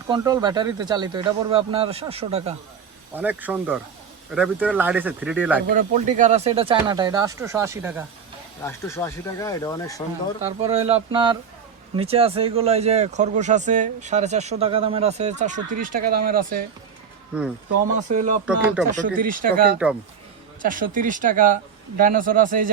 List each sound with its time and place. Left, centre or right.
0.1 s speech: centre
3.2 s speech: centre
5.7 s speech: right; by 8.0 s centre
8.6 s speech: centre
10.4 s speech: centre
17.9 s speech: right
18.4 s speech: centre
19.0 s speech: right